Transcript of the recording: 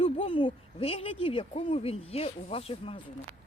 Будь-якому вигляді, в якому він є у ваших магазинах.